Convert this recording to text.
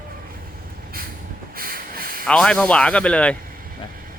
เอาให้ผวากันไปเลยนะ